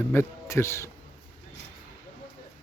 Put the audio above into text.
Mehmet'tir.